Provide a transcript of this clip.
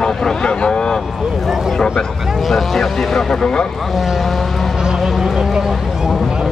Nå for å prøve å slå beste tida si fra første omgang.